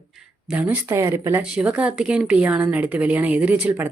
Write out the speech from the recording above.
தனுஷ் தயாரிப்பில் சிவகார்த்திகேயன், பிரியா ஆனந்த் நடித்து வெளியான எதிர்நீச்சல் படத்தை.